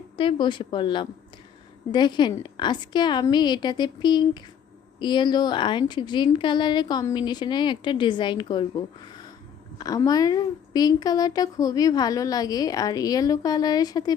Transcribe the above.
বসে পড়লাম। দেখেন, আজকে আমি এটাতে pink, yellow and green কালারের কম্বিনেশনে একটা ডিজাইন করব। আমার পিঙ্ক কালারটা খুবই ভালো লাগে আর ইয়েলো কালারের সাথে।